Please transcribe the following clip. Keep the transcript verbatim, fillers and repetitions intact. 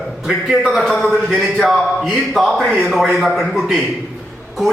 തൃക്കേട്ട നക്ഷത്രത്തിൽ ജനിച്ച ഈ താത്രി എന്ന് പറയുന്ന പെൺകുട്ടി.